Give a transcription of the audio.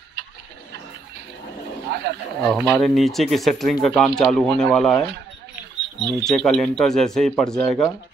अब हमारे नीचे की सेटरिंग का काम चालू होने वाला है। नीचे का लेंटर जैसे ही पड़ जाएगा।